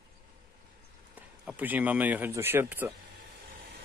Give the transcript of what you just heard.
A później mamy jechać do Sierpca.